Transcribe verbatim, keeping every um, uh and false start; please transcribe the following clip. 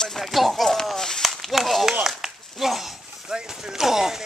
Right through.